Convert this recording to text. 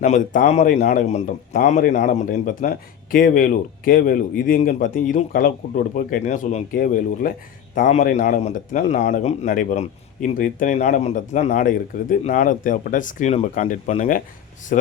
நமது தாமரை நாடக மன்றம். தாமரை நாடக மன்றம் பார்த்தீங்கன்னா கே வேலூர். கே வேலூர் இது எங்கன்னு பார்த்தீங்கன்னா இதுவும் கலக்கூட்டோடு போய் கேட்டிங்கன்னா சொல்லுவாங்க. கே வேலூரில் தாமரை நாடக மன்றத்தினால் நாடகம் நடைபெறும். இன்று இத்தனை நாடக மன்றத்தில் தான் நாடகம் இருக்கிறது. நாடகம் தேவைப்பட்ட screen number contact பண்ணுங்கள்.